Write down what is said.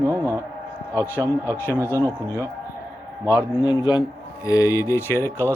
Ama akşam ezanı okunuyor. Mardin'de ben 7'ye çeyrek kala.